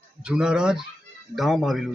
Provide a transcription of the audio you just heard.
જુનારાજ ગામ આવેલું.